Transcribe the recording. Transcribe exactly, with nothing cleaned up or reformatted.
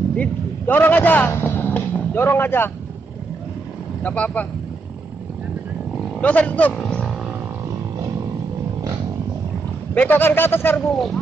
Di, dorong aja. Dorong aja. Nggak apa-apa. Nggak usah ditutup. Bekokan ke atas karbumu.